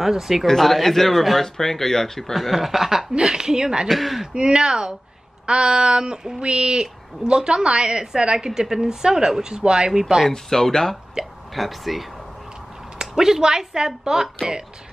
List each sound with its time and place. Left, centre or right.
0.0 s speech: centre
0.7 s speech: centre
1.4 s speech: centre
2.5 s speech: centre
3.1 s a woman's voice: right
3.9 s speech: centre
4.3 s a woman's voice: right
8.5 s a woman's voice: centre
10.3 s speech: centre
11.5 s speech: centre
13.1 s a woman's voice: centre